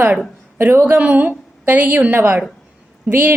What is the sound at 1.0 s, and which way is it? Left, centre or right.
A woman's voice, right.